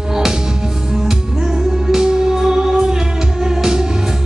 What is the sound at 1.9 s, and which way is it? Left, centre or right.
Music, centre.